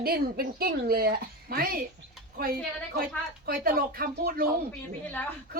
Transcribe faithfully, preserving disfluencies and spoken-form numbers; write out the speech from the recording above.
ดิ้นเป็นกิ้งเลยอะ ไม่คอยคอยคอยตลกคำพูดลุง ปีปีที่แล้ว